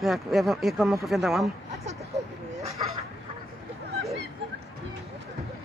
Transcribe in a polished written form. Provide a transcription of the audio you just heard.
Jak wam opowiadałam. A co ty kombinujesz?